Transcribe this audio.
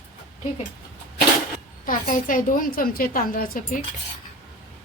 ठीक आहे. टाकायचं आहे 2 चमचे तांदळाचं पीठ.